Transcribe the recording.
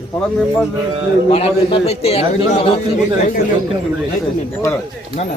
পাড়ার মেম্বার। না না।